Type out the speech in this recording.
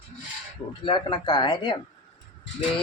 കൂട്ടിലാക്കണ കാര്യം.